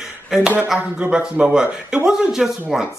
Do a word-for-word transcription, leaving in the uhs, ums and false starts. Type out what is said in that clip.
And then I can go back to my work. It wasn't just once.